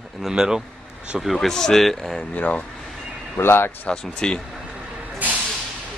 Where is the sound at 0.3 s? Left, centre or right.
Centre.